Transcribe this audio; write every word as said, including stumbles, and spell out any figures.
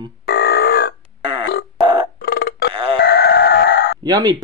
Yummy.